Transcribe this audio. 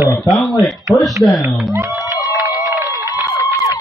A Fountain Lake first down.